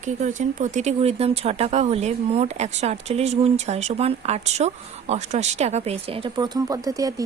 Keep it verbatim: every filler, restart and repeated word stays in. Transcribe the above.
বিক্রি করেছেন। প্রতিটি ঘুড়ির দাম ছ টাকা হলে মোট একশো আটচল্লিশ গুণ ছয় সমান আটশো অষ্টআশি টাকা পেয়েছে। এটা প্রথম পদ্ধতি আর।